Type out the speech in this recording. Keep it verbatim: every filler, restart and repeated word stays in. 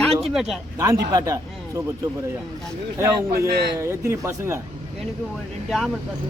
காந்திப்பேட்டை. காந்திப்பேட்டை. Super super ஐயா. ஐயா, உங்களுக்கு எத்தனை பசங்க? எனக்கு ஒரு ரெண்டு ஆம்பளை பசங்க.